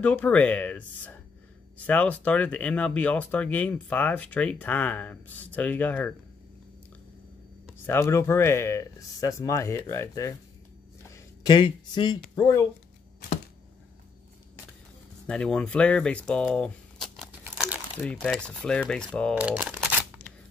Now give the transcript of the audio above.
Perez. Sal started the MLB All-Star Game 5 straight times until he got hurt. Salvador Perez. That's my hit right there. KC Royal. 91 Flair Baseball. 3 packs of Flair Baseball.